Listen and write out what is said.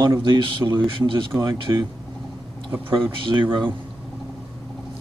One of these solutions is going to approach 0.